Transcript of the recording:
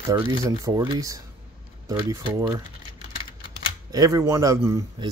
30s and 40s, 34. Every one of them